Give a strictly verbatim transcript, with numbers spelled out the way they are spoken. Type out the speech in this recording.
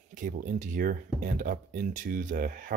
Cable into here and up into the house.